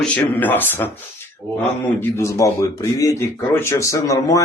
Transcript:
Хочем м'ясо. А ну, діду з бабою, приветик. Короче, все нормально.